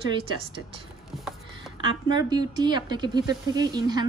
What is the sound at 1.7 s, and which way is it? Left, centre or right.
A woman's voice, centre.